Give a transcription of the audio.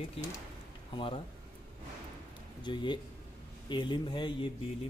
कि हमारा जो ये ए लिम्ब है, ये बी लिम्ब।